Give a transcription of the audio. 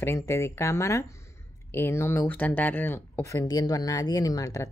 Frente de cámara. No me gusta andar ofendiendo a nadie ni maltratando.